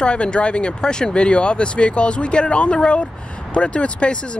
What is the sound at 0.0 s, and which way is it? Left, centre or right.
Speech, centre.